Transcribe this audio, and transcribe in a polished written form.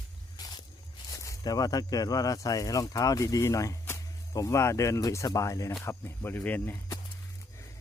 แต่ว่าถ้าเกิดว่าเราใส่รองเท้าดีๆหน่อย ผมว่าเดินลุยสบายเลยนะครับนี่บริเวณนี้